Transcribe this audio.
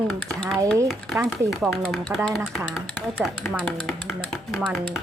ใช้ก้านตีฟองนมก็ได้นะคะ ก็จะมัน